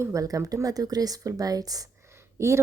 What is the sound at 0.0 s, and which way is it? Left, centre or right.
Speech, right.